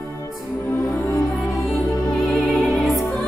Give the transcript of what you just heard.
Too many years.